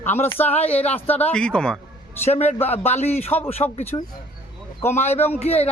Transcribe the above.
আমরা চাই এই রাস্তাটা কি কি কমা? সিমেন্ট, বালি সব কিছু কমা এবং কি এই।